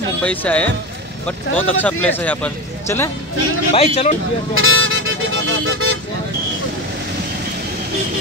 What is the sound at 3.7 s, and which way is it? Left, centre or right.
Speech, left.